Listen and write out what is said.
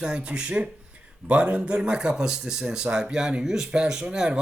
Kişi barındırma kapasitesine sahip. Yani 100 personel var.